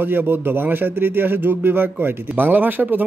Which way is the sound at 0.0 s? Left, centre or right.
Right.